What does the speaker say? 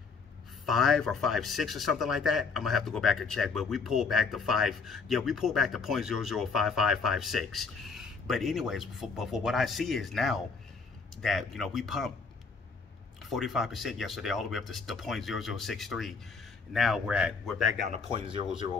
5 or 5.6 or something like that. I'm gonna have to go back and check, but we pulled back to 5. Yeah, we pulled back to 0.005556. But anyways, but for what I see is now that, you know, we pumped 45% yesterday all the way up to 0.0063. Now we're back down to 0.00.